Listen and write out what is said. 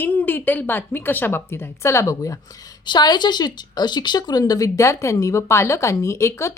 In detail बातमी कशा बाबतीत आहे, चला बघूया. शाळेच्या शिक्षकवृंद, विद्यार्थ्यांनी व पालकांनी एकत्र.